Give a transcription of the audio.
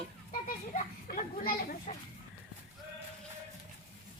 তাতে সেটা আমার গুলা লাগবে।